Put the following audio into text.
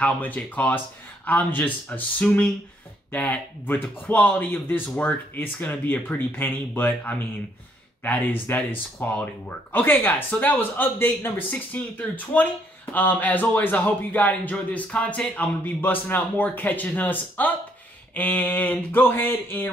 How much it costs. I'm just assuming that with the quality of this work, it's gonna be a pretty penny, but I mean, that is quality work. Okay, guys, so that was update number 16 through 20. As always, I hope you guys enjoyed this content. I'm gonna be busting out more, catching us up, and go ahead and